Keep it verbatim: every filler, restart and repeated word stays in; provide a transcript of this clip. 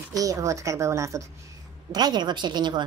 И вот как бы у нас тут драйвер вообще для него.